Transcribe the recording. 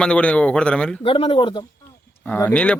మంది కొడతారా మీరు? గడ్డి మంది కొడతాం. నీళ్ళు.